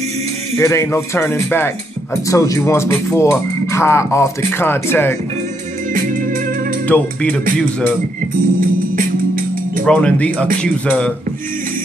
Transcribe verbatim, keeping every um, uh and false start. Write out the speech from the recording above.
It ain't no turning back. I told you once before, high off the contact. Dope beat abuser. Ronan the accuser.